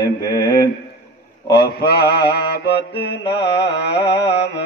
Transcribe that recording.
বেওফা বদনাম।